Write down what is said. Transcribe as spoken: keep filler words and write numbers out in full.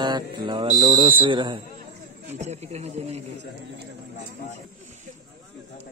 Ludo सुई रहा है। नीचे फिक्र है।